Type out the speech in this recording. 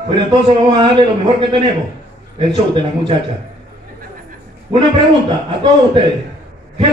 Bueno, entonces vamos a darle lo mejor que tenemos, el show de las muchachas. Una pregunta a todos ustedes.